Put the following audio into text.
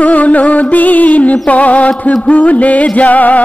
কোনো দিন পথ ভুলে।